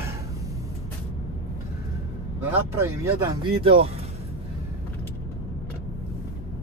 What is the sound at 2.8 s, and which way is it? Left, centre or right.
Speech, centre.